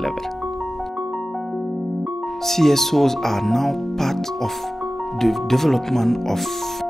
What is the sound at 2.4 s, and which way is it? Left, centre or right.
Speech, centre.